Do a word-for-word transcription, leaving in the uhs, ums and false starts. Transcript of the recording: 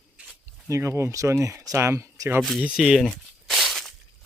นี่ครับผมส่วนนี้สามสิเขาปีที่สี่นี่